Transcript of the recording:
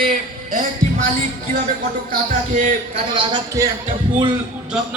একটি মালিক কিভাবে কত কাটা খেয়ে, কাটার আঘাত খেয়ে একটা ফুল যত্ন।